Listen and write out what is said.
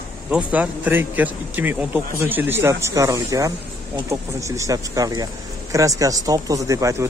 Do'stlar, Tracker 2019-yil ishlab chiqarilgan, 19-yil ishlab chiqarilgan. Kraskasi top-toza deb aytib.